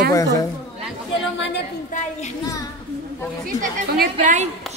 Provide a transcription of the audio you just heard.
Pueden ser. Que lo mande a pintar. Con spray.